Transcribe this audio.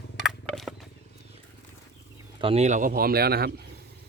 ตอนนี้เราก็พร้อมแล้วนะครับ